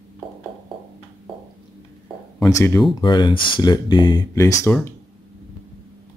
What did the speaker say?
Once you do, go ahead and select the Play Store.